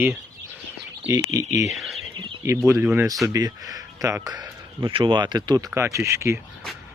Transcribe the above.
І будуть вони собі так ночувати. Тут качечки.